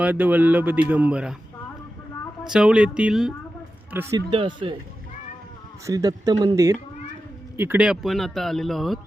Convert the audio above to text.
वल्लभ दिगंबरा. चौल येथील प्रसिद्ध असे श्री दत्त मंदिर इकडे आपण आता आलेलो आहोत.